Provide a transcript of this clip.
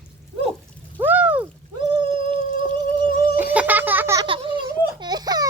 Woo!